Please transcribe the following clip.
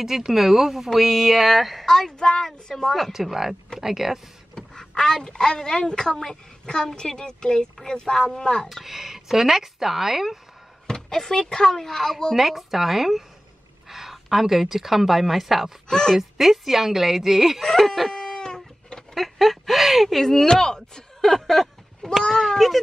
Did move. We I ran so much. Not too bad, I guess. And I then come to this place because I'm mud. So next time, if we come here, I will. Next time, I'm going to come by myself because this young lady is not. Why? You did.